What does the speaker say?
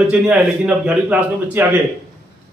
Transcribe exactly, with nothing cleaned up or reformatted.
बच्चे नहीं आए, लेकिन अब ग्यारहवीं क्लास में बच्चे आ गए।